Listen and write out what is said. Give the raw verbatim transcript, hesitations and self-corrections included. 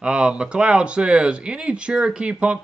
Uh, McLeod says, any Cherokee pumpkin